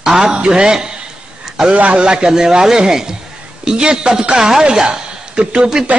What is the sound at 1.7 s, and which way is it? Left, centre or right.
Speech, right.